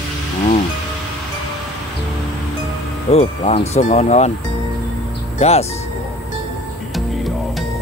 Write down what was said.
Langsung kawan-kawan. Gas.